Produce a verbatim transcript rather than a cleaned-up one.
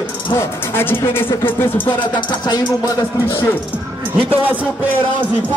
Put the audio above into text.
A diferença é que eu penso fora da caixa e não manda clichê. Então é Super onze.